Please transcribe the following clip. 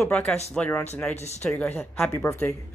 Broadcast later on tonight just to tell you guys happy birthday.